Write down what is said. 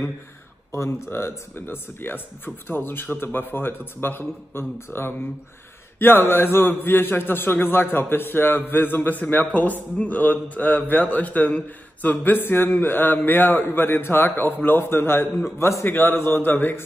Und zumindest so die ersten 5000 Schritte mal für heute zu machen. Und ja, also wie ich euch das schon gesagt habe, ich will so ein bisschen mehr posten und werde euch dann so ein bisschen mehr über den Tag auf dem Laufenden halten, was hier gerade so unterwegs